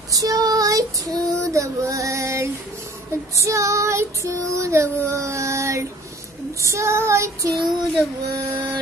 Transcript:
Joy to the world, joy to the world, joy to the world.